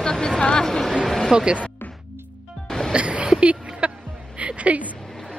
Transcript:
Focus.